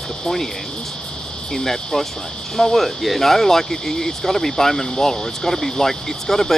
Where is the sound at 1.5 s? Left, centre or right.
Centre.